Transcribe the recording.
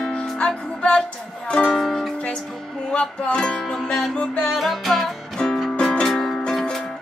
Aku bertanya, Facebookmu apa, nomormu berapa?